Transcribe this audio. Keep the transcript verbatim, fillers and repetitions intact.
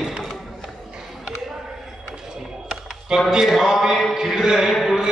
पत्ते हवा में खिल रहे हैं, उड़।